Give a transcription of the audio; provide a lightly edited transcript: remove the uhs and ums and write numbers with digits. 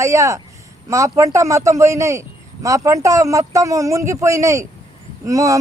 అయ్యా, మా పంట మొత్తం పోయినాయి, మా పంట మొత్తం మునిగిపోయినాయి.